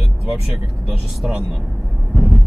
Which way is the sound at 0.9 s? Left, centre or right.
Centre.